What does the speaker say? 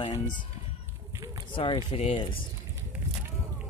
Lens. Sorry if it is.